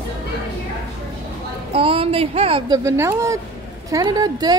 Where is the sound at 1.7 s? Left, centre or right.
Right.